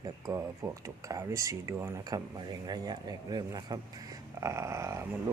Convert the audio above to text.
แล้วก็พวกจุกขาวริดสีดวงนะครับมะเร็งระยะแรกเริ่มนะครับ มดลูก